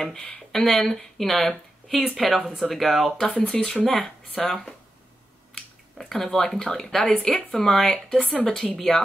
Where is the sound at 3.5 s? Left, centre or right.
Centre.